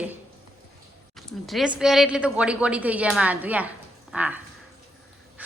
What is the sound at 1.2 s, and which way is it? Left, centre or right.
A woman's voice, centre.